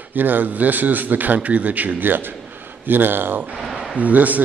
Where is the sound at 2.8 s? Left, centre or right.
Right.